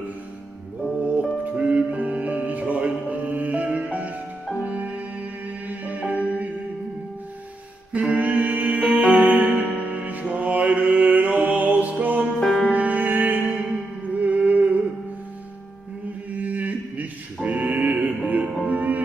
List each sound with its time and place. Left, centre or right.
1.4 s music: right
7.9 s music: right
12.4 s music: centre
12.6 s music: right
16.3 s music: right